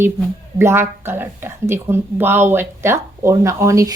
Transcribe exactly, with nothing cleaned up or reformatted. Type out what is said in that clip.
Black কালারটা দেখুন, wow একটা ওড়না, অনেক।